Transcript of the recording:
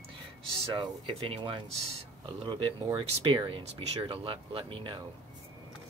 So if anyone's a little bit more experienced, be sure to let me know.